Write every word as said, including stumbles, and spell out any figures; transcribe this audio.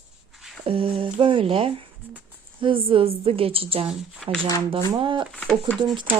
Ee, böyle hızlı hızlı geçeceğim ajandamı. Okuduğum kitap.